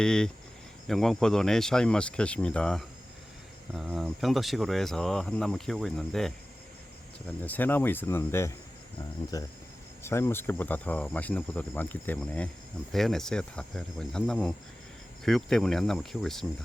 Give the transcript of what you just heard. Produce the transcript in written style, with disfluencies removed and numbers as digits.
이 영광포도의 샤인머스켓입니다. 평덕식으로 해서 한 나무 키우고 있는데, 제가 이제 새 나무 있었는데 이제 샤인머스켓보다 더 맛있는 포도들이 많기 때문에 베어냈어요. 다 베어내고 한 나무 교육 때문에 한 나무 키우고 있습니다.